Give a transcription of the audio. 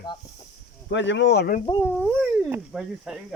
เพื่อจะมาหอดมันปุ้ยไปอยู่ไส